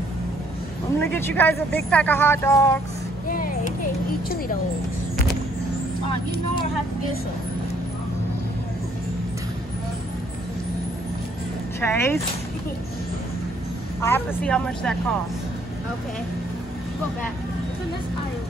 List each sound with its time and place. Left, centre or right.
0.9 s speech: centre
3.3 s a sound: left
11.8 s speech: centre
14.0 s speech: centre